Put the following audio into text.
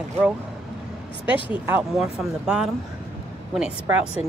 Grow, especially out more from the bottom when it sprouts a